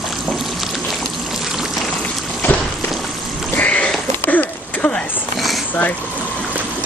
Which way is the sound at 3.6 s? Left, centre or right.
Left.